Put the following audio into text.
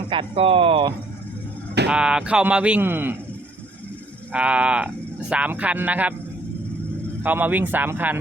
กัดก็ เข้ามาวิ่ง สามคันนะครับ เข้ามาวิ่งสามคัน